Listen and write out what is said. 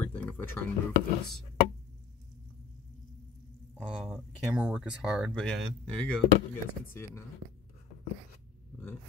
Everything if I try and move this. Camera work is hard, but yeah, there you go. You guys can see it now. Right.